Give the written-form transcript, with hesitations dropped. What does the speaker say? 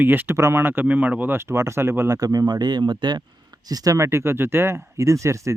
ಎಷ್ಟು ಪ್ರಮಾಣ ಕಮ್ಮಿ ಮಾಡ್ಬೋದು ಅಷ್ಟು ವಾಟರ್ ಸಾಲ್ಯುಬಲ್ನ ಕಮ್ಮಿ ಮಾಡಿ, ಮತ್ತು ಸಿಸ್ಟಮ್ಯಾಟಿಕ್ ಜೊತೆ ಇದನ್ನು ಸೇರಿಸ್ತಿದ್ದೀನಿ.